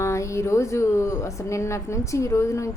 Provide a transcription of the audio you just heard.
ఈరోజు అసలు నిన్నటి నుంచి ఈ రోజు నుంచి.